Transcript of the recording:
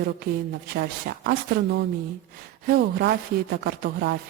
Роки навчався астрономії, географії та картографії.